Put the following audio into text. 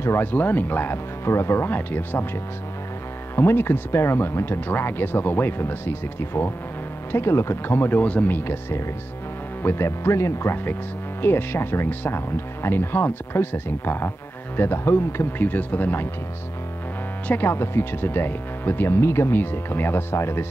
Computerized learning lab for a variety of subjects. And when you can spare a moment to drag yourself away from the C64, take a look at Commodore's Amiga series. With their brilliant graphics, ear-shattering sound, and enhanced processing power, they're the home computers for the 90s. Check out the future today with the Amiga music on the other side of this.